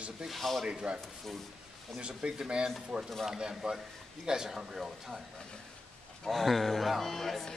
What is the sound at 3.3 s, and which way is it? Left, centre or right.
Speech, centre.